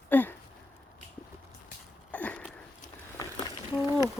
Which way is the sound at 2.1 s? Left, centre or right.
Centre.